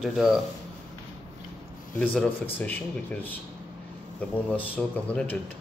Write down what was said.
Did a Ilizarov fixation because the bone was so comminuted.